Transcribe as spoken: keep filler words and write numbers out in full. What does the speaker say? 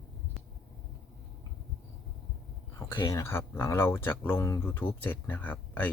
โอเคนะครับ หลังเราจากลง YouTube เสร็จนะครับไอ